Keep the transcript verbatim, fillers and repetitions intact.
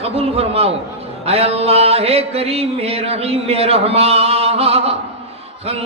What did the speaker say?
কবুল ফরমাও। আয় আল্লাহ, হে করিম, হে রহিম, হে রহমান।